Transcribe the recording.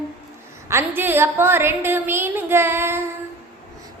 5 அப்போ 2 மீனுங்க.